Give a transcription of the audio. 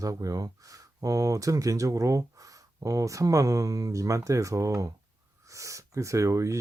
감사하고요. 저는 개인적으로 3만원 미만대에서 글쎄요, 이